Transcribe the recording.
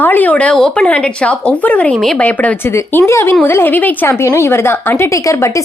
காளியோட open handed shop ஒவ்வொருவரையுமே பயப்பட வச்சது. இந்தியாவின் முதல் ஹெவிவெயிட் சாம்பியனும் இவர்தான். அண்டர்டேக்கர்.